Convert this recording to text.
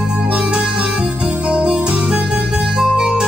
(no speech)